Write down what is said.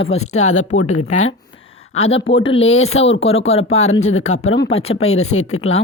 First அதை போட்டுக்கிட்டேன். அதை போட்டு லேசாக ஒரு கொர கொரப்பாக அரைஞ்சதுக்கப்புறம் பச்சை பயிரை சேர்த்துக்கலாம்.